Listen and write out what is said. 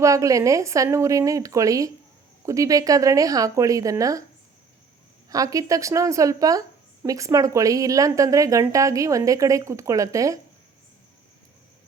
ಇವಾಗಲೇ ಸಣ್ಣ ಉರಿನ ಇಟ್ಕೊಳ್ಳಿ. ಕುದಿಬೇಕಾದ್ರೇ ಹಾಕ್ಕೊಳ್ಳಿ ಇದನ್ನು. ಹಾಕಿದ ತಕ್ಷಣ ಒಂದು ಸ್ವಲ್ಪ ಮಿಕ್ಸ್ ಮಾಡ್ಕೊಳ್ಳಿ, ಇಲ್ಲಾಂತಂದರೆ ಗಂಟಾಗಿ ಒಂದೇ ಕಡೆ ಕೂತ್ಕೊಳ್ಳುತ್ತೆ.